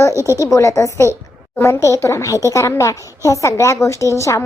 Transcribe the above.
इथे ती बोलत असते. म्हणते, तुला माहिती का रम्या, ह्या सगळ्या गोष्टींच्या.